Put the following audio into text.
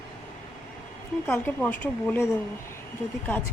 কালকে স্পষ্ট বলে দেবো যদি কাজ।